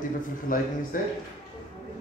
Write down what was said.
Tipe vergelyking is dit?